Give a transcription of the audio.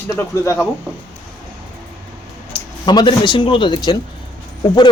মেশিনটা খুলে দেখাবো। আমাদের মেশিনগুলোতে দেখছেন উপরে।